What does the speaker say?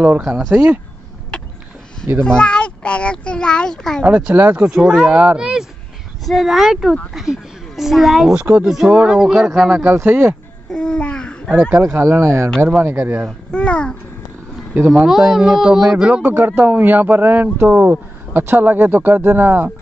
और खाना सही है। ये तो मान, अरे स्लाइस को छोड़ यार, उसको तो छोड़, वो कर खाना कल, सही है? अरे कल खा लेना यार, मेहरबानी कर यार। ये तो मानता ही नहीं है। तो मैं व्लॉग को करता हूँ यहाँ पर रहन, तो अच्छा लगे तो कर देना।